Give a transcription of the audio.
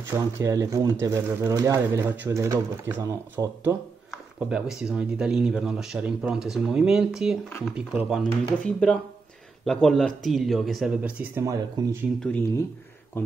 C'ho anche le punte per oliare, ve le faccio vedere dopo perché sono sotto. Vabbè, questi sono i ditalini per non lasciare impronte sui movimenti, un piccolo panno in microfibra, la colla artiglio che serve per sistemare alcuni cinturini quando